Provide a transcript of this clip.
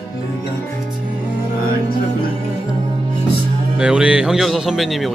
네, 우리 현경석 선배님이.